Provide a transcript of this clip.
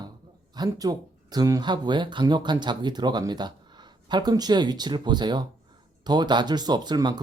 한쪽 등 하부에 강력한 자극이 들어갑니다. 팔꿈치의 위치를 보세요. 더 낮을 수 없을 만큼.